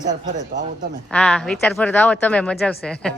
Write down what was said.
વિચાર ફરે તો આવો તમે. હા, વિચાર ફરે તો આવો તમે, મજા આવશે.